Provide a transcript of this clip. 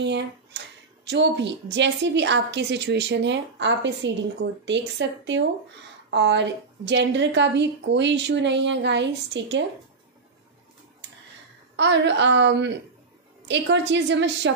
है। जो भी जैसी भी आपकी सिचुएशन है आप इस रीडिंग को देख सकते हो और जेंडर का भी कोई इशू नहीं है गाइस, ठीक है। और एक और चीज़, जब मैं